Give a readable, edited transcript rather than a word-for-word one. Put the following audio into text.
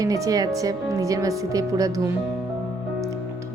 নেচে যাচ্ছে, নিজের মাস্তিতে পুরো ধুম। তো।